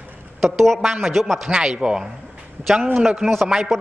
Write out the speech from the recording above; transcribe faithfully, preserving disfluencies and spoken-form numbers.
ទទួលបានមួយយប់មួយថ្ងៃបង។ អញ្ចឹងនៅក្នុងសម័យពុទ្ធ។